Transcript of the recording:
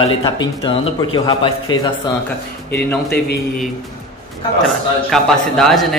Ali tá pintando, porque o rapaz que fez a sanca, ele não teve capacidade, né?